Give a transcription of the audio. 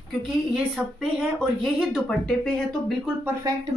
क्योंकि ये सब पे है और ये ही दुपट्टे पे है, तो बिल्कुल परफेक्ट।